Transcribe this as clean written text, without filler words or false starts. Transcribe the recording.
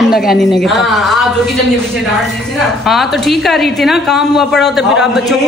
कहनी ने। हाँ, आप जो किचन के पीछे डांट रही थी ना। हाँ तो ठीक कर रही थी ना, काम हुआ पड़ा तो फिर आप बच्चों को।